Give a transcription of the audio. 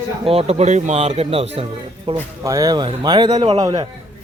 കോട്ടപ്പടി മാർക്കറ്റിന്റെ അവസ്ഥ എപ്പോഴും പഴയ മാതിരി. മഴ ചെയ്താലും വെള്ളമാവില്ലേ?